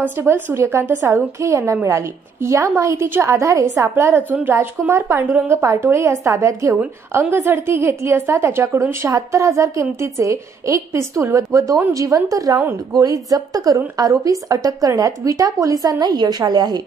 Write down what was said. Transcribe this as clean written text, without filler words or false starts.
Constable Suryakant Salunkhe यांना मिळाली. या माहितीच्या आधारे सापळा रचून राजकुमार पांडुरंग पाटोळे यास ताब्यात घेऊन अंगझडती घेतली असता त्याच्याकडून 76,000 किमतीचे एक पिस्तूल व 2 जिवंत राऊंड गोळी जप्त करून आरोपीस अटक करण्यात विटा पोलिसांना यश आले आहे.